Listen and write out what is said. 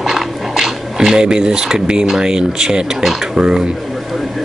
Maybe this could be my enchantment room.